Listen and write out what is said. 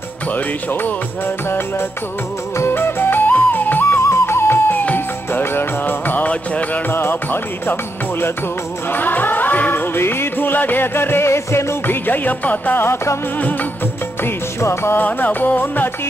పరిశోధనలతో విస్తరణ ఆచరణ ఫలితములతో వీధుల ఎగరేసెను విజయ పతాకం విశ్వమానవోన్నతి.